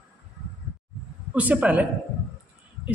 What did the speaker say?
उससे पहले।